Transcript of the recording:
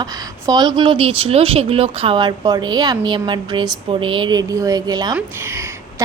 ফলগুলো দিয়েছিল সেগুলো খাওয়ার পরে আমি আমার ড্রেস পরে রেডি হয়ে গেলাম।